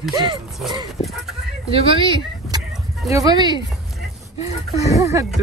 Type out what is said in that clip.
Ljubavi! Ljubavi!